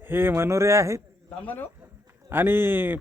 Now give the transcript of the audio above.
हे मनोरे आहेत आणि.